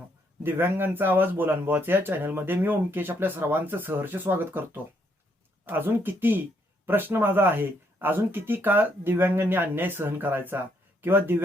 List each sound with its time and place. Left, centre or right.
0.4 s speech: right